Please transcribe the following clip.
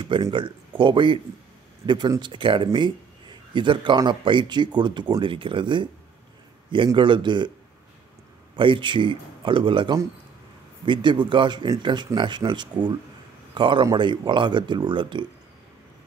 பெறுங்கள். Kovai defence academy இதற்கான பயிற்சி கொடுத்து கொண்டிருக்கிறது. எங்களது பயிற்சி அலுவலகம் வித்யா விகாஸ் இன்டர்நேஷ்னல் ஸ்கூல், காரமடை வளாகத்தில் உள்ளது.